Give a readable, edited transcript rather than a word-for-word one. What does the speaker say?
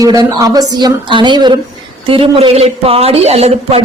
அவசியம் அனைவரும் திருமுறைகளை பாடி அல்லது.